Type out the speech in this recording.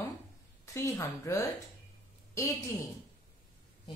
318.